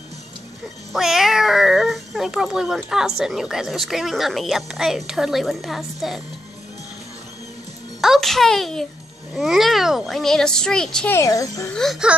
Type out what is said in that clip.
Where? I probably went past it and you guys are screaming at me. Yep, I totally went past it. Okay. No, I need a straight chair.